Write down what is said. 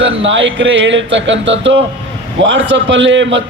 ನಾಯಕರೇ ಹೇಳಿರ್ತಕ್ಕಂಥದ್ದು ವಾಟ್ಸಪ್ಪಲ್ಲಿ ಮತ್ತು.